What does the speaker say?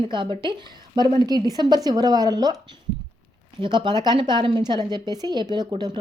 కాబట్టి మరి మనకి డిసెంబర్ చివరి వారంలో ఈ యొక్క పథకాన్ని ప్రారంభించాలని చెప్పేసి ఏపీలో కూటమి.